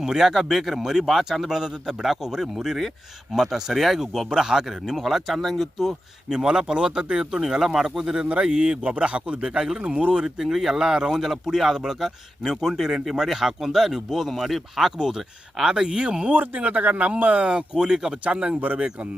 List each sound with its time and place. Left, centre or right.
0.0 s speech: centre
5.9 s speech: centre
7.4 s speech: centre
8.8 s a man's voice: right
10.3 s speech: centre
15.5 s speech: centre
16.3 s a man's voice: right
17.4 s speech: right
17.8 s speech: centre
18.3 s speech: right